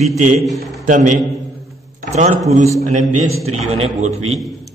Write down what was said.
રીતે તમે 3 પુરુષ અને 2 સ્ત્રીઓને ગોઠવી.